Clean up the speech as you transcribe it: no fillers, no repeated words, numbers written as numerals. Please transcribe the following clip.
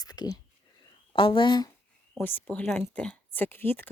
Але ось погляньте, ця квітка.